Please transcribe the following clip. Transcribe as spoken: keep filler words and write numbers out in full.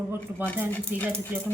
একটু বাদে। আমি ঠিক আছে, তুই এখন।